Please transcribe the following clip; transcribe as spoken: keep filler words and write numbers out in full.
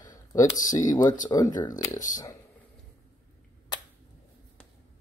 Let's see what's under this.